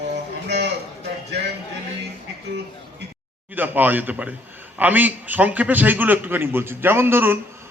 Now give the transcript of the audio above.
আমরা তার jam, jelly, pickle সুবিধা পাওয়া যেতে পারে। আমি সংক্ষেপে সেইগুলো একটুখানি বলছি। যেমন ধরুন,